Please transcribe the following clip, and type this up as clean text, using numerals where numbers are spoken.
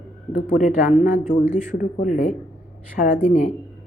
দুপুরের রান্না জলদি শুরু করলে সারাদিনে।